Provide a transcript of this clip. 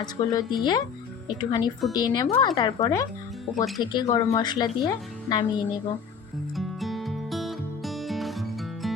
মাছগুলো দিয়ে একটুখানি ফুটিয়ে নেব, আর তারপরে উপর থেকে গরম মশলা দিয়ে নামিয়ে নেব।